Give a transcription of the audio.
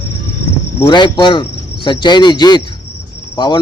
બુરાઈ પર સચ્ચાઈની જીત. પાવન.